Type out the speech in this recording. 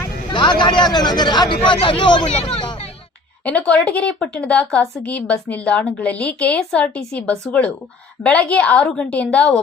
ಯಾವ ಗಾಡಿ ಆದ್ರೆ ನಂಗೆ ಆ ಡಿಪೋ ಅಂತ ಹಂಗೆ ಹೋಗ್ಬಿಡ್ಲ. ಇನ್ನು ಕೊರಟಗೆರೆ ಪಟ್ಟಣದ ಖಾಸಗಿ ಬಸ್ ನಿಲ್ದಾಣಗಳಲ್ಲಿ ಕೆಎಸ್ಆರ್ಟಿಸಿ ಬಸ್ಸುಗಳು ಬೆಳಗ್ಗೆ 6 ಗಂಟೆಯಿಂದ.